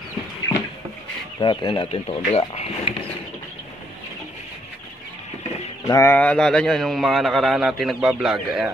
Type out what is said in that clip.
Natin ito kabila. Naalala nyo yung mga nakaraan natin nagba-vlog. Ayan.